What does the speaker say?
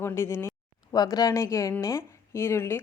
ತಗೊಂಡಿದ್ದೀನಿ. ಒಗ್ಗರಣೆಗೆ ಎಣ್ಣೆ, ಈರುಳ್ಳಿ.